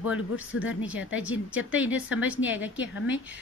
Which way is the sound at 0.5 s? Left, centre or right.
Left.